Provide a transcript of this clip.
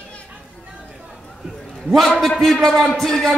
What the people of Antigua.